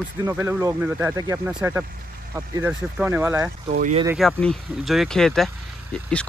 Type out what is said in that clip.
कुछ दिनों पहले व्लॉग में बताया था कि अपना सेटअप अब इधर शिफ्ट होने वाला है। तो ये देखिए अपनी जो ये खेत है, इसको।